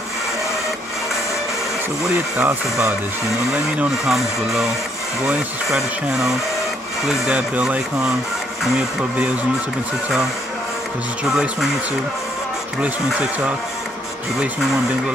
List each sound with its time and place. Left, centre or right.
2.3 s speech: right
4.1 s speech: centre
7.1 s speech: centre